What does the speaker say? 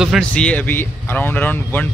तो फ्रेंड्स ये अभी अराउंड 1।